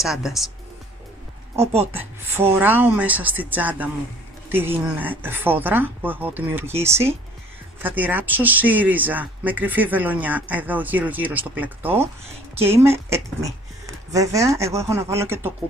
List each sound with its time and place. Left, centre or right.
0.0 s speech: centre
1.6 s speech: centre
2.6 s speech: centre